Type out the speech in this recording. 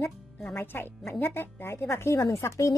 Nhất là máy chạy mạnh nhất đấy. Đấy, thế và khi mà mình sạc pin.